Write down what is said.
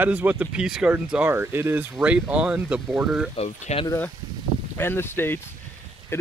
That is what the Peace Gardens are. It is right on the border of Canada and the States. It